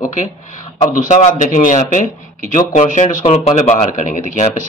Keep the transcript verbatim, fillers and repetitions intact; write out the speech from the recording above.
Okay, अब दूसरा बात देखेंगे यहाँ पे कि जो कांस्टेंट उसको हम लोग पहले बाहर करेंगे। देखिए यहाँ पे।